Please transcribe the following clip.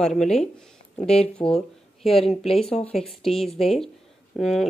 Formulae. Therefore, here in place of xt is there.